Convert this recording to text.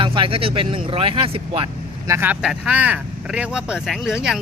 ลังไฟก็จะเป็น 150 วัตต์นะครับ แต่ถ้าเรียกว่าเปิดแสงเหลืองอย่าง